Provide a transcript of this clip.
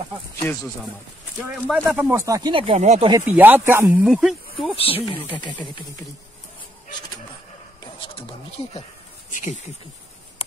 Jesus amado. Não vai dar pra mostrar aqui, né, câmera? Eu tô arrepiado, tá muito frio. Peraí. Escuta um barulho. Peraí, escuta um barulho aqui, cara. Fica aí, fica aí, fica aí.